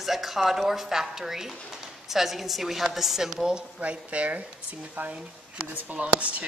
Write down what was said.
Is a Cawdor factory. So as you can see, we have the symbol right there signifying who this belongs to.